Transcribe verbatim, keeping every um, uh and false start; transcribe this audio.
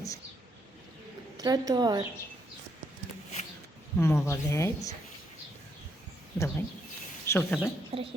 Тротуар. Молодець. Давай. Що в тебе?